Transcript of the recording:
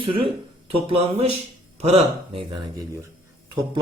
Sürü toplanmış para meydana geliyor.